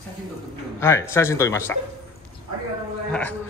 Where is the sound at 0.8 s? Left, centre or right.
Centre.